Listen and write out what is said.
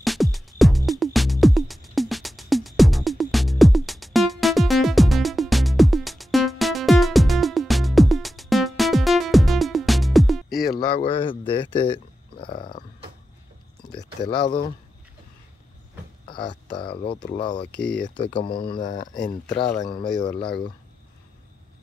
Y el lago es de este lado hasta el otro lado. Aquí esto es como una entrada en el medio del lago.